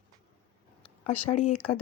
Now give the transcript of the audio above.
Ashadhi.